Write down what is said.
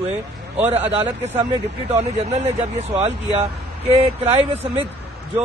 हुए और अदालत के सामने deputy attorney general ने जब ये सवाल किया कि क्लाइव स्मिथ जो